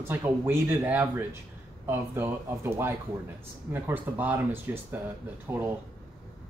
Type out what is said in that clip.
It's like a weighted average of the y coordinates. And of course the bottom is just the total.